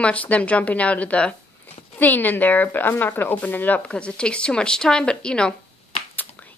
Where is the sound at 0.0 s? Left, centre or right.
Centre.